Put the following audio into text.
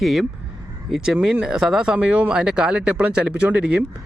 ചെയ്യും. ഈ ചെമ്മീൻ സദാസമയവും അതിന്റെ കാലിട്ട് എപ്പോഴും ചലിപ്പിച്ചുകൊണ്ടിരിക്കും.